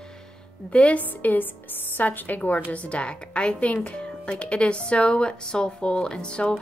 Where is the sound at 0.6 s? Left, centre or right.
Left.